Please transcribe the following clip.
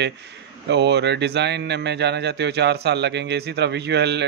और डिज़ाइन में जाना चाहते हो 4 साल लगेंगे। इसी तरह विजुअल।